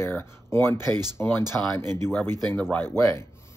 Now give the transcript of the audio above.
On pace, on time, and do everything the right way.